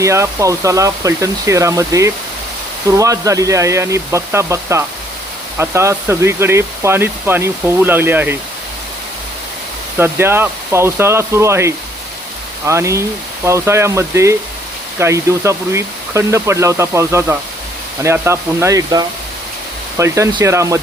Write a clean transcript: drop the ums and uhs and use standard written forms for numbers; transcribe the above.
या पावसाला फलटण शहरामध्ये सुरुवात झालेली आहे आणि बघता बघता आता सगळीकडे पाणीच पाणी होऊ लागले आहे. सध्या पावसाळा सुरू आहे आणि पावसाळ्यामध्ये काही दिवसापूर्वी खंड पडला होता पावसाचा आणि आता पुन्हा एकदा फलटण शहरामध्ये.